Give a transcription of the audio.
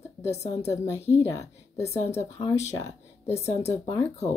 The sons of Mahida, the sons of Harsha, the sons of Barkos,